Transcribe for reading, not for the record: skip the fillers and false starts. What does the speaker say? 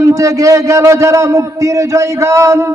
মঞ্চে গেয়ে গেল যারা মুক্তির জয়গান।